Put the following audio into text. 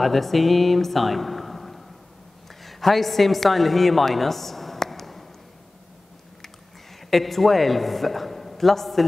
The same sign. هاي ال same sign اللي هي minus 12 plus.